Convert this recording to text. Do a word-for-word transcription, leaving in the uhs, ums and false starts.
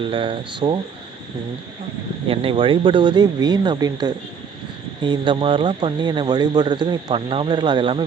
இல்லை. ஸோ என்னை வழிபடுவதே வீண் அப்படின்ட்டு. நீ இந்த மாதிரிலாம் பண்ணி என்னை வழிபடுறதுக்கு நீ பண்ணாமலே இருக்கலாம், அது எல்லாமே.